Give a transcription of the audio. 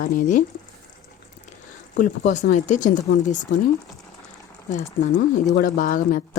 అనేది. పులుపు కోసం అయితే చింతపండు తీసుకొని వేస్తున్నాను. ఇది కూడా బాగా మెత్త.